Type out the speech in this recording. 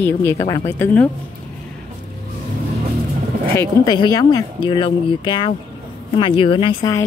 Gì cũng vậy, các bạn phải tưới nước. Thì cũng tùy theo giống nha, vừa lùn vừa cao, nhưng mà dừa nay sai.